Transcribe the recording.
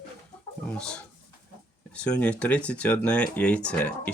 Ось. Сьогодні 31 яйце. І